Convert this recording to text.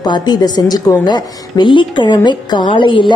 பார்த்து இதை செஞ்சுக்கோங்க. வெள்ளிக்கிழமை காலையில.